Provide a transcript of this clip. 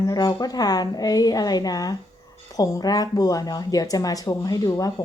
เราก็ทานไอ้อะไรนะ ผงรากบัวเนาะเดี๋ยวจะมาชงให้ดูว่าผง